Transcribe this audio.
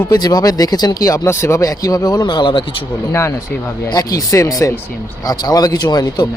রূপে যেভাবে দেখেছেন কি আপনার সেভাবে একইভাবে হলো না আলাদা কিছু হলো? না না, সেভাবে। একই, সেম সেম। আচ্ছা, আলাদা কিছু হয়নি তো?